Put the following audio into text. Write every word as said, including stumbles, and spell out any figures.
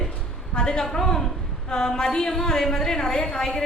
அதுக்கப்புறம் மதியமும் அதே மாதிரி நிறைய காய்கறி.